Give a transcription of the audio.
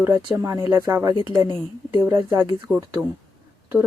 देवराजच्या मानेला चावा घेतल्याने देवराज जागीच गोठतो. तो.